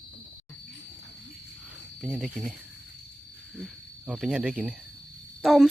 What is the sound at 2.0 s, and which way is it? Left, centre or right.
Speech, centre.